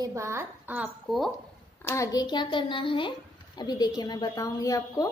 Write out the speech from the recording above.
के बाद आपको आगे क्या करना है, अभी देखिए मैं बताऊंगी आपको।